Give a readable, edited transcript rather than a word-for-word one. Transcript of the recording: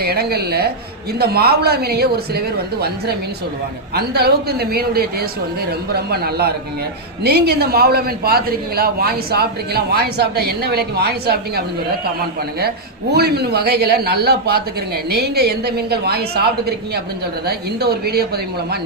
இடங்கள்ல இந்த மாவுளா மீனையே ஒரு சில பேர் வந்து வஞ்சர மீன் சொல்லுவாங்க. அந்த அளவுக்கு இந்த மீனுடைய டேஸ்ட் வந்து ரொம்ப ரொம்ப நல்லா இருக்குங்க. நீங்கள் இந்த மாவுளா மீன் பார்த்துருக்கீங்களா? வாங்கி சாப்பிட்ருக்கீங்களா? வாங்கி சாப்பிட்டா என்ன விலைக்கு வாங்கி சாப்பிட்டீங்க அப்படின்னு சொல்றதை கமெண்ட் பண்ணுங்க. ஊளி மீன் வகைகளை நல்லா பார்த்துக்கிறங்க. நீங்கள் எந்த மீன்கள் வாங்கி சாப்பிட்டுக்கிறீங்க அப்படின்னு சொல்றதை இந்த ஒரு வீடியோ பதிவு மூலமாக.